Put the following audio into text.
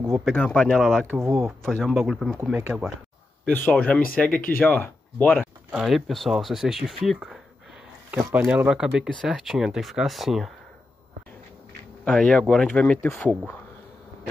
Vou pegar uma panela lá que eu vou fazer um bagulho pra me comer aqui agora. Pessoal, já me segue aqui já, ó. Bora! Aí, pessoal, você certifica que a panela vai caber aqui certinho, tem que ficar assim, ó. Aí agora a gente vai meter fogo.